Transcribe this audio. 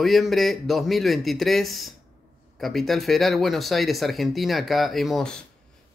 Noviembre 2023, Capital Federal, Buenos Aires, Argentina. Acá hemos